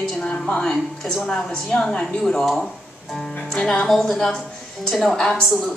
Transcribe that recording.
And I'm mine, because when I was young, I knew it all. And I'm old enough to know absolutely.